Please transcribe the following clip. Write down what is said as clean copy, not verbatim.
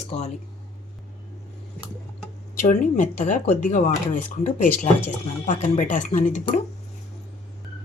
చేసుకోవాలి. చూడండి, మెత్తగా కొద్దిగా వాటర్ వేసుకుంటూ పేస్ట్ లాగా చేస్తున్నాను. పక్కన పెట్టేస్తున్నాను ఇది ఇప్పుడు.